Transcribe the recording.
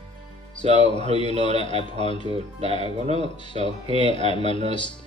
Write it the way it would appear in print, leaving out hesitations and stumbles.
So how do you know that I point to diagonal? So here I minus.